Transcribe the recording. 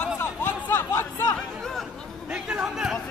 Bekle lan.